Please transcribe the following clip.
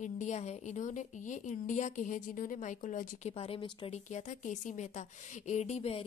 India है। इन्होंने, ये इंडिया के हैं जिन्होंने माइकोलॉजी के बारे में स्टडी किया था, केसी मेहता। एडी।